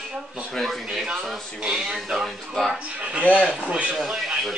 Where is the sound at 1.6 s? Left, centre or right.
Centre.